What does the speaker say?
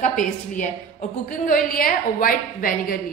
का पेस्ट लिया है और कुकिंग ऑयल लिया है और वाइट विनेगर लिया।